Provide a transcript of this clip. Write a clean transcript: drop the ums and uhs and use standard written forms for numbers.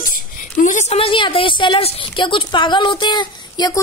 मुझे समझ नहीं आता ये सेलर्स क्या कुछ पागल होते हैं या कुछ।